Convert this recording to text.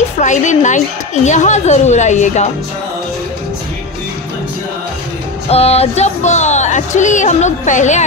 Friday night यहाँ ज़रूर आइएगा। जब एक्चुअली हम लोग पहले आए।